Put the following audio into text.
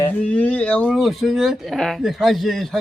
এমন হচ্ছে যে খাইছে।